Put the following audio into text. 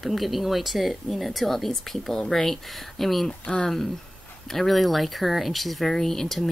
I'm giving away to, you know, to all these people, right? I mean, I really like her, and she's very into